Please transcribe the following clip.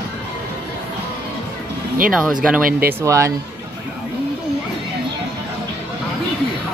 You know who's gonna win this one.